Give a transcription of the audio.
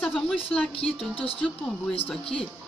Estava muito flaquito, então se eu pongo isto aqui,